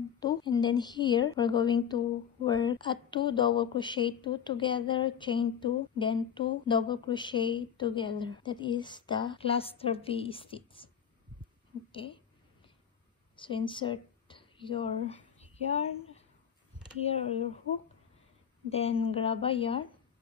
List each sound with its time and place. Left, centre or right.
0.2 s a woman's voice: centre
11.9 s a woman's voice: centre
13.4 s speech: centre
17.0 s a woman's voice: centre
18.7 s a woman's voice: centre